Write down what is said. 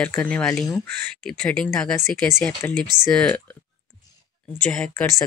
करने वाली हूँ कि थ्रेडिंग धागा से कैसे अपर लिप्स जो है कर सकते।